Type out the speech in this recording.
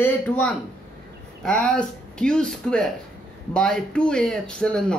Rate 1 as q square by 2a epsilon.